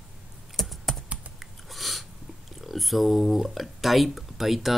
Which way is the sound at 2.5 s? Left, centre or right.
Centre.